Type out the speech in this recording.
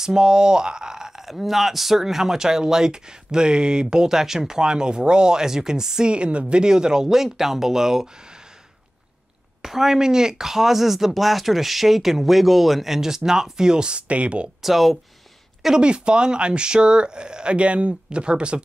Small. I'm not certain how much I like the Bolt Action Prime overall. As you can see in the video that I'll link down below, priming it causes the blaster to shake and wiggle and just not feel stable. So it'll be fun, I'm sure. Again, the purpose of